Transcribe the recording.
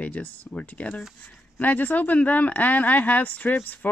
Pages were together. And I just opened them and I have strips for